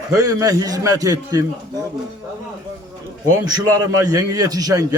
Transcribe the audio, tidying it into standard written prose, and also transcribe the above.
Köyüme hizmet ettim. Komşularıma yeni yetişen